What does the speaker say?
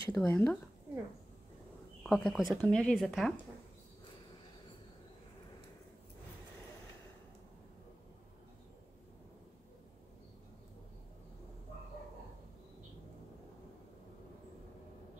Te doendo? Não. Qualquer coisa tu me avisa, tá? Tá.